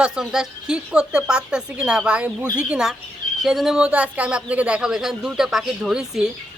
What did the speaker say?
নির্বাচনটা ঠিক করতে পারতেছি কিনা বা আমি বুঝি কিনা, সেজন্য মূলত আজকে আমি আপনাকে দেখাবো। এখানে দুটো পাখি ধরেছি।